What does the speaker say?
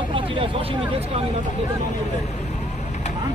Platili aj s vašimi deckami na takéto manévre.